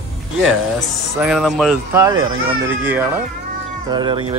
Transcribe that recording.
Yes, അങ്ങനെ നമ്മൾ താഴെ ഇറങ്ങി വന്നിരിക്കുകയാണ്. താഴെ ഇറങ്ങി.